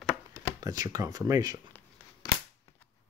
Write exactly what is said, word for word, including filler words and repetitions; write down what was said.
That's your confirmation.